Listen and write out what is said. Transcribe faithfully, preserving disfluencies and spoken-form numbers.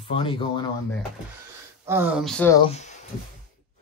Funny going on there. Um, so.